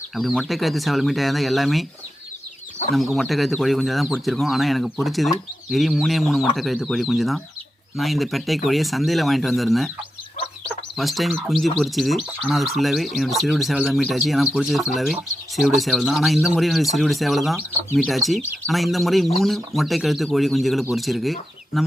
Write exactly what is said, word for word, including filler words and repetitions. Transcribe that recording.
அப்படி மொட்டை கழுத்து சேவல் மீட் ஆயிருந்தால் எல்லாமே நமக்கு மொட்டை கழுத்து கோழி குஞ்சாக தான் பொரிச்சிருக்கும். ஆனால் எனக்கு பொரிச்சது வெறும் மூணே மூணு மொட்டை கழுத்து கோழி குஞ்சு தான். நான் இந்த பெட்டை கோழியை சந்தையில் வாங்கிட்டு வந்திருந்தேன். ஃபஸ்ட் டைம் குஞ்சு பொரிச்சுது. ஆனால் அது ஃபுல்லாகவே என்னோடய சிறுவிடை சேவல் தான் மீட் ஆச்சு. ஆனால் பொரிச்சது ஃபுல்லாகவே சிறுவிடை சேவல் தான். ஆனால் இந்த முறை என்னுடைய சிறுவிடை சேவல் தான் மீட் ஆச்சு. ஆனால் இந்த முறை மூணு மொட்டை கழுத்து கோழி குஞ்சுகளை பொரிச்சிருக்கு. நம்ம.